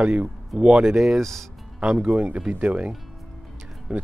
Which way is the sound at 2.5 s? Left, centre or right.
Right.